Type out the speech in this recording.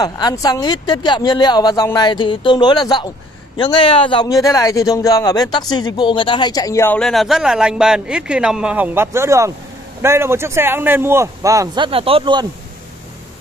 Ăn xăng ít, tiết kiệm nhiên liệu và dòng này thì tương đối là rộng. Những cái dòng như thế này thì thường thường ở bên taxi dịch vụ người ta hay chạy nhiều nên là rất là lành bền, ít khi nằm hỏng vặt giữa đường. Đây là một chiếc xe cũng nên mua, vâng, rất là tốt luôn.